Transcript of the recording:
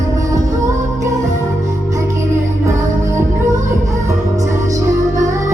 มาพบกันพักกี่เรื่องราวเหมือนร้อยพันเธอเชื่อไหม